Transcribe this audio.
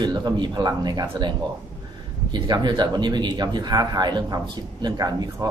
แล้วก็มีพลังในการแสดงออก กิจกรรมที่เราจัดวันนี้เป็นกิจกรรมที่ท้าทายเรื่องความคิดเรื่องการวิเคราะห์